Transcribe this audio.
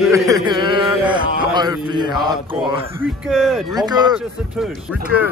AfD Hardcore. Wicked. How much is the Tisch? Wicked.